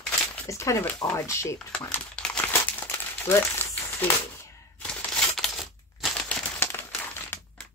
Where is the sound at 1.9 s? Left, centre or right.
Centre.